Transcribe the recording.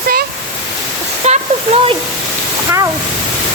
Start to flood house.